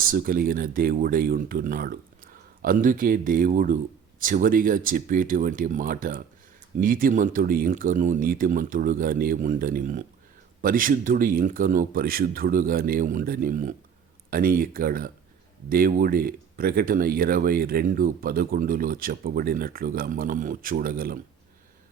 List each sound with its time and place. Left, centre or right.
0.0 s speech: right